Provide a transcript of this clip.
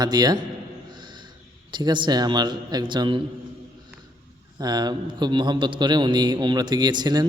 হাদিয়া, ঠিক আছে। আমার একজন খুব মহব্বত করে উনি উমরাতে গিয়েছিলেন।